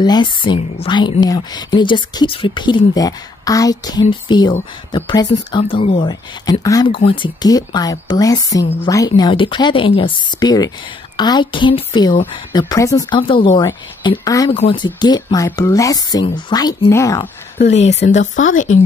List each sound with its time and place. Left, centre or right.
0.0 s speech: centre
18.0 s speech: left